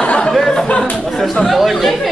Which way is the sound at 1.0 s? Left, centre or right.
Centre.